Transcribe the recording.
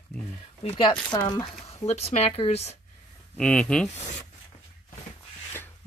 We've got some Lip Smackers. Mm-hmm.